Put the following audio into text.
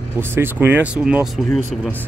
Vocês conhecem o nosso Rio Sobranceira?